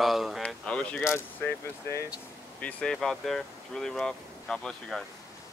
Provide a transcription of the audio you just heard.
Okay? I wish you guys the safest days. Be safe out there. It's really rough. God bless you guys.